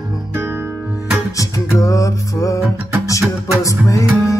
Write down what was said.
She can go before she was way.